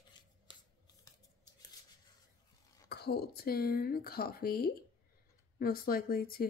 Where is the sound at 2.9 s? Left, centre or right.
Left.